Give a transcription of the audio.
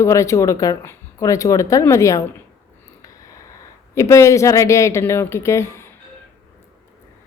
കുറച്ച് കൊടുത്താൽ മതിയാവും. ഇപ്പോൾ ഏകദേശം റെഡി ആയിട്ടുണ്ട്. നോക്കിക്കേ.